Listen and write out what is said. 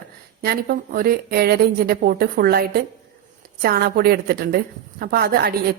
ഞാനിപ്പം ഒരു 7.5 ഇഞ്ചിന്റെ പോട്ട് ഫുള്ളായിട്ട് ചാണകപ്പൊടി എടുത്തിട്ടുണ്ട്. അപ്പോൾ അത്.